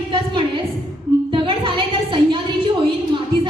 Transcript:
इतकंच म्हणेस, दगड झाले तर सह्याद्रीची होईल, माती.